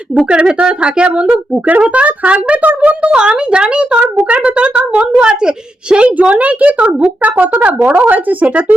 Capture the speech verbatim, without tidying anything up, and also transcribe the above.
বুকের ভেতরে থাকে বন্ধু, বুকের ভেতরে থাকবে তোর বন্ধু, আমি জানি তোর বুকের ভেতরে তোর বন্ধু আছে, সেই জন্যেই কি তোর বুকটা কতটা বড় হয়েছে সেটা তুই।